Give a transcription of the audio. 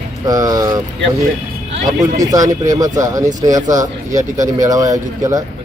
म्हणजे आपुलकीचा आणि प्रेमाचा आणि स्नेहाचा या ठिकाणी मेळावा आयोजित केला.